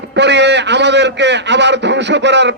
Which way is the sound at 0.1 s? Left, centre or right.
Right.